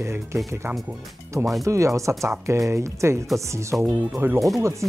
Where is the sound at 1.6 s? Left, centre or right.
Right.